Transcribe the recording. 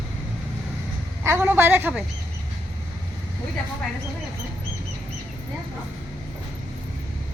এখনো বাইরে খাবে। ওই দেখো বাইরে চলে গেছে।